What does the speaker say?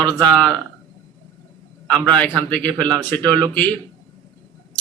দরজা আমরা এখান থেকে পেলাম, সেটা হলো কি?